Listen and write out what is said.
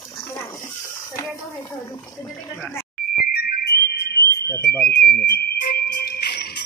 ते असं बारीक करून घेतलं.